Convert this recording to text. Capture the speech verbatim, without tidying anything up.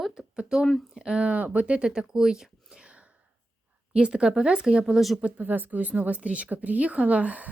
Потом э, вот это такой, есть такая повязка, я положу под повязку, и снова стрічка приехала.